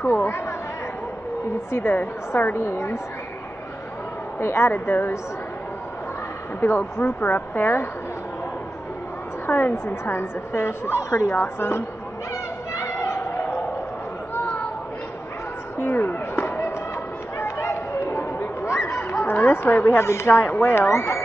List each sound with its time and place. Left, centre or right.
0.0 s speech: left
1.7 s speech: left
4.4 s a woman's voice: left
6.6 s speech: left
9.5 s speech: left
11.3 s speech: left
12.7 s a sound: left
15.8 s a sound: left
17.6 s chatter: left
19.2 s a sound: left
19.5 s speech: left